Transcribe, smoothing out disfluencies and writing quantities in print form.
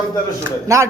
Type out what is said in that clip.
1300 টাকা। না।